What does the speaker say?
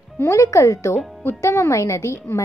మూలికలతో ఉత్తమమైనది.